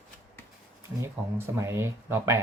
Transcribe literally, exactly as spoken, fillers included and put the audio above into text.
อันนี้ของสมัยรแปด